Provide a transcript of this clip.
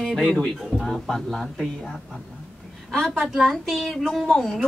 ไม่ได้ดูอีกโอ้โห อาปัดล้านตีอาปัดล้านตี อาปัดหลานตีลุงหม่ง